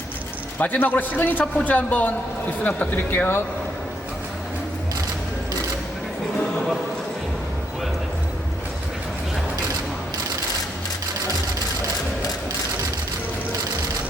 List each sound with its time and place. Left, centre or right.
0.6 s a man's voice: left